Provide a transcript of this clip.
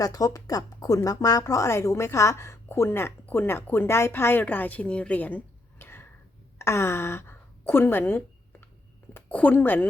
ระทบกับคุณมากๆ เพราะอะไรรู้ไหมคะ คุณน่ะ คุณได้ไพ่ราชินีเหรียญ คุณเหมือน